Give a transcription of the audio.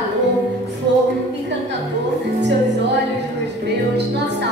Calor, flor, encantador, seus olhos nos meus, nossa.